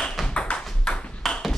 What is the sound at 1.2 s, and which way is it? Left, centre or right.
Ping, centre.